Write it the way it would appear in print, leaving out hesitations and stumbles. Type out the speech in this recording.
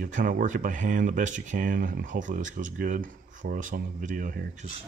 You'll kind of work it by hand the best you can, and hopefully this goes good for us on the video here, because